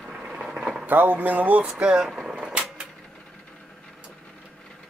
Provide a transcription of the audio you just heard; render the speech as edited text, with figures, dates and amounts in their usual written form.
Кавминводская.